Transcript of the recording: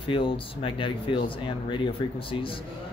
Fields, magnetic fields, and radio frequencies.